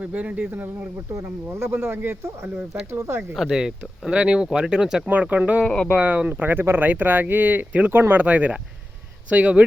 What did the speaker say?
ಬೇವಿನ ಹಿಂಡಿ ಇದನ್ನೆಲ್ಲ ನೋಡಿಬಿಟ್ಟು ನಮ್ಮ ಹೊಲ್ದಾಗ ಬಂದ ಹಂಗೆ ಇತ್ತು, ಅಲ್ಲಿ ಫ್ಯಾಕ್ಟ್ರಿ ಹೋದ ಹಂಗೆ ಇತ್ತು. ಅದೇ ಇತ್ತು. ಅಂದರೆ ನೀವು ಕ್ವಾಲಿಟಿನೂ ಚೆಕ್ ಮಾಡಿಕೊಂಡು ಒಬ್ಬ ಒಂದು ಪ್ರಗತಿಪರ ರೈತರಾಗಿ ತಿಳ್ಕೊಂಡು ಮಾಡ್ತಾ ಇದ್ದೀರಾ. ಸೊ ಈಗ.